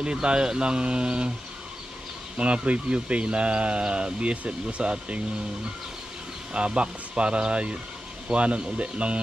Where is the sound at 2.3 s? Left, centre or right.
Right.